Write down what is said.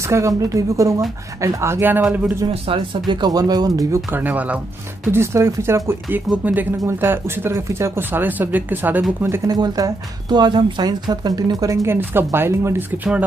इसका complete review करूंगा and आगे आने वाले वीडियो में सारे सब्जेक्ट का one by one review करने वाला हूं। तो जिस तरह के फीचर आपको एक बुक में देखने को मिलता है उसी तरह का फीचर आपको सारे सब्जेक्ट के सारे बुक में देखने को मिलता है। तो आज हम साइंस के साथ कंटिन्यू करेंगे एंड इसका बाय लिंक मैं डिस्क्रिप्शन में।